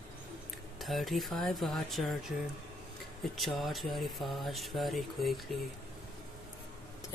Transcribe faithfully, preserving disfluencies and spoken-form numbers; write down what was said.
thirty-five watt charger. It charges very fast, very quickly.